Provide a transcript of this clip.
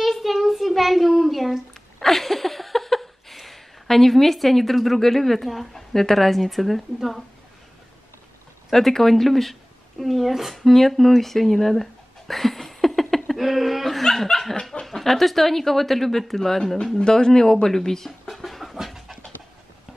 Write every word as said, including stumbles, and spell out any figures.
Вместе они себя любят. Они вместе, они друг друга любят? Да. Это разница, да? Да. А ты кого-нибудь любишь? Нет. Нет, ну и все, не надо. А то, что они кого-то любят, ладно. Должны оба любить.